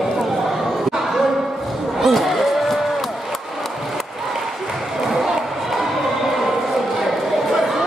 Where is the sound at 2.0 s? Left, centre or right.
Centre.